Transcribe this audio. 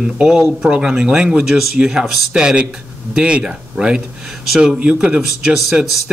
all programming languages, you have static data, right? So you could have just said